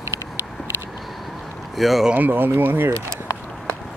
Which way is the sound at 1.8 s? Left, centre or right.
Centre.